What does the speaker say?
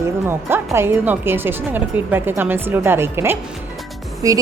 ചെയ്ത് നോക്കുക. ട്രൈ ചെയ്ത് നോക്കിയതിന് ശേഷം നിങ്ങളുടെ ഫീഡ്ബാക്ക് കമൻസിലൂടെ അറിയിക്കണേ. വീഡിയോ.